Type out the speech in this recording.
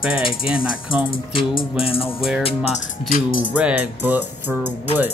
Bag and I come through when I wear my do-rag, but for what?